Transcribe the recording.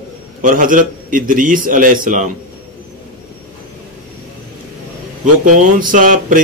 और हज़रत इदरीस अलैहिस्सलाम। वो कौन सा?